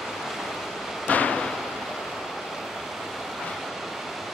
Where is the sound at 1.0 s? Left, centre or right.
Left.